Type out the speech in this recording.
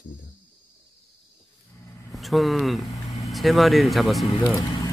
총 3마리를 잡았습니다.